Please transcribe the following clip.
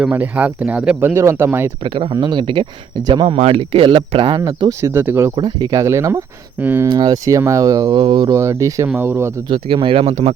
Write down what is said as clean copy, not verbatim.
ಮಾಡಿ ಹಾಕ್ತೇನೆ. ಆದರೆ ಬಂದಿರುವಂಥ ಮಾಹಿತಿ ಪ್ರಕಾರ 11 ಗಂಟೆಗೆ ಜಮಾ ಮಾಡಲಿಕ್ಕೆ ಎಲ್ಲ ಪ್ಲ್ಯಾನ್ ಮತ್ತು ಸಿದ್ಧತೆಗಳು ಕೂಡ ಈಗಾಗಲೇ ನಮ್ಮ CM ಅವರು, DCM ಅವರು, ಅದ್ರ ಜೊತೆಗೆ ಮಹಿಳಾ ಮತ್ತು ಮಕ್ಕಳ.